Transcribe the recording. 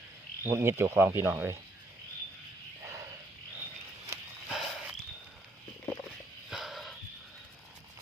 หงุดหงิดเจ้าของพี่น้องเอ้ย